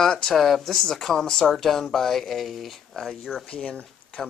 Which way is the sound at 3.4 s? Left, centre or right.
Left.